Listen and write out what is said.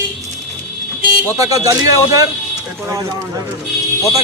পতাকা জ্বালিয়ে ওদের পতাকা।